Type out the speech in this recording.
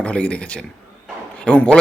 হলে গিয়ে দেখেছেন এবং বলা।